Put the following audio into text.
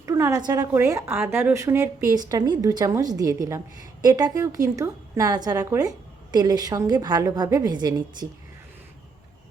একটু নাড়াচাড়া করে আদা রসুনের পেস্ট আমি 2 চামচ দিয়ে দিলাম। এটাকেও কিন্তু নাড়াচাড়া করে তেলের সঙ্গে ভালোভাবে ভেজে নিচ্ছি।